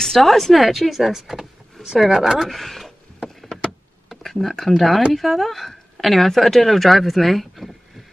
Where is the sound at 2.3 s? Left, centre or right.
Centre.